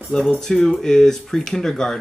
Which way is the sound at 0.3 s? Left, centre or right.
Centre.